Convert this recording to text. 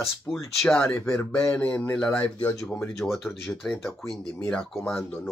Spulciare per bene nella live di oggi pomeriggio 14:30, quindi mi raccomando,